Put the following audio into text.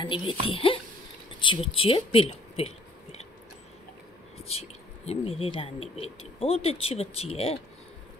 रानी बेटी है, अच्छी बच्ची है, P low P low P low. अच्छी है मेरी रानी बेटी, बहुत अच्छी बच्ची है।